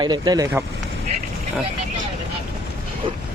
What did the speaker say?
เลยได้เลยครับ อ่ะ